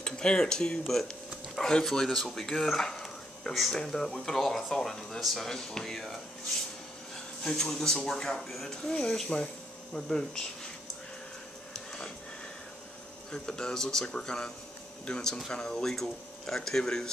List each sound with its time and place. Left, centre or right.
0.0 s speech: centre
5.2 s speech: centre
7.4 s speech: centre
8.4 s speech: centre
8.6 s speech: centre
13.3 s speech: centre